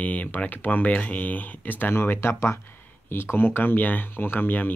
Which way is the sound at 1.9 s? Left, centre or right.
Left.